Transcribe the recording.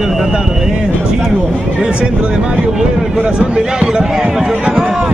Esta tarde, Chivo, el centro de Mario Bueno, el corazón del área, la pierna Giordano.